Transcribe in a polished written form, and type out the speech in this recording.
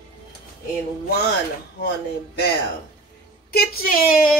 In one Honeybelle Kitchen.